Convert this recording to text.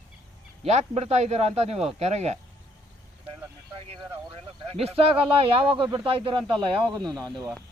ಯಾಕೆ ಬಿಡ್ತಾ ಇದ್ದೀರಾ ಅಂತ ನೀವು ಕೆರೆಗೆ? ಮಿಸ್ ಆಗಲ್ಲ, ಯಾವಾಗ ಬಿಡ್ತಾ ಇದ್ದೀರಾ ಅಂತಲ್ಲ, ಯಾವಾಗೂ ನೀವು.